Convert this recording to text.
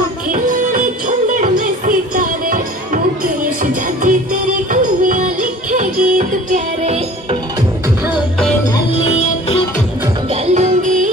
खिलाड़ी चुंदड़ में सितारे, मुकेश जाजी तेरी कलमियां लिखे गीत प्यारे। हाँ पे लाली अखा।